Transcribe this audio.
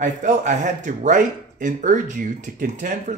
I felt I had to write and urge you to contend for